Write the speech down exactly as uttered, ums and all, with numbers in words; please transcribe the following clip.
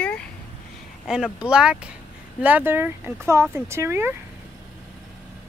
And a black leather and cloth interior.